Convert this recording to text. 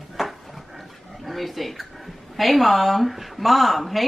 Let me see. Hey, Mom. Mom. Hey,